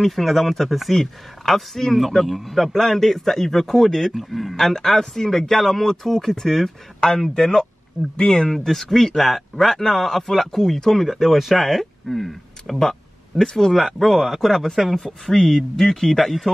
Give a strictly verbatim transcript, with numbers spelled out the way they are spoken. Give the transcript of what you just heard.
Anything as I want to perceive. I've seen the, Not me. the blind dates that you've recorded, and I've seen the gal are more talkative and they're not being discreet. Like right now, I feel like cool. You told me that they were shy, Mm. but this feels like, bro, I could have a seven foot three dookie that you told.